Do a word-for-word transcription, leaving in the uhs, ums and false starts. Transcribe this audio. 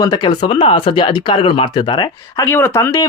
ಕೆಲಸವನ್ನ ಸದ್ಯ ಅಧಿಕಾರಿಗಳು ಮಾಡ್ತಿದ್ದಾರೆ. ಹಾಗೆ ಇವರ ತಂದೆ.